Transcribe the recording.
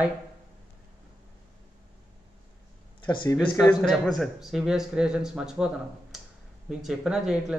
Sir CBS creation చెప్పండి sir. CBS creations మర్చిపోతున్నాను, మీకు చెప్పినా చేయట్లేదు.